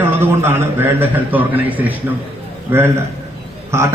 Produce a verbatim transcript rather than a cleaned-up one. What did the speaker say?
ഉള്ളതുകൊണ്ടാണ് world health ഓർഗനൈസേഷനും world heart.